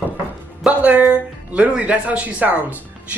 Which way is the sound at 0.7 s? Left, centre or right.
Centre.